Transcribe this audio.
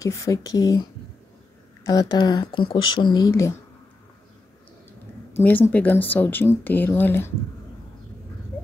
Que foi que ela tá com cochonilha, mesmo pegando sol o dia inteiro, olha.